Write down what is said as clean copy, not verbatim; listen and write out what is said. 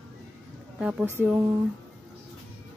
Tapos yung